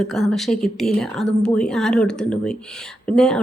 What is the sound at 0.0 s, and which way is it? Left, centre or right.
Speech, centre.